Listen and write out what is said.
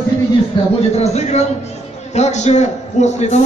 Велосипедиста будет разыгран также после того,